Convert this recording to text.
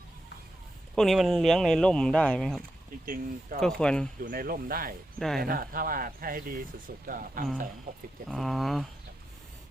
พวกนี้มันเลี้ยงในร่มได้ไหมครับ จริงๆก็ ก็ควร อยู่ในร่มได้ ได้นะ ถ้าว่าถ้าให้ดีสุดๆก็พรางแสง60 70 อ๋อ